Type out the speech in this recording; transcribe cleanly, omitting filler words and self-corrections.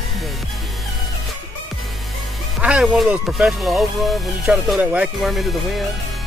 I had one of those professional overruns when you try to throw that wacky worm into the wind.